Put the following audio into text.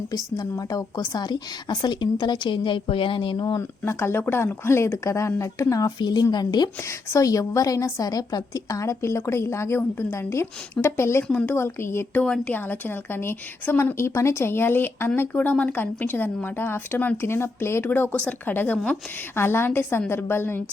అనిపిస్తుంది అనమాట ఒక్కోసారి. అసలు ఇంతలా చేంజ్ అయిపోయానా నేను, నా కల్లో కూడా అనుకోలేదు కదా అన్నట్టు నా ఫీలింగ్ అండి. సో ఎవరైనా సరే ప్రతి ఆడపిల్ల కూడా ఇలాగే ఉంటుందండి. అంటే పెళ్ళికి ముందు వాళ్ళకి ఎటువంటి ఆలోచనలు కానీ, సో మనం ఈ పని చేయాలి అన్న కూడా మనకు అనిపించదు అనమాట. ఆఫ్టర్ మనం తినిన ప్లేట్ కూడా ఒక్కోసారి కడగము. అలాంటి సందర్భాల నుంచి.